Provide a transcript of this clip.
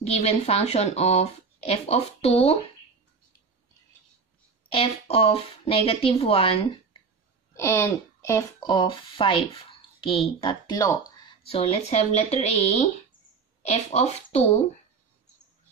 Given function of f of 2, f of negative 1, and f of 5. Okay, tatlo. So, let's have letter A, f of 2.